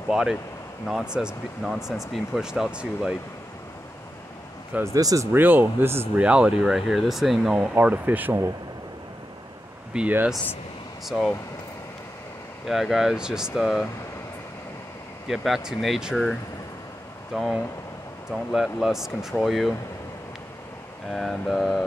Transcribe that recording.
Robotic nonsense being pushed out to, like, because this is real, this is reality right here. This ain't no artificial BS. So yeah, guys, just get back to nature. Don't let lust control you. And